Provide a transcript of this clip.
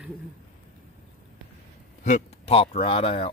Hook popped right out.